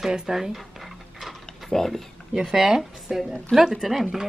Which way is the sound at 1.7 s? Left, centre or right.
Centre.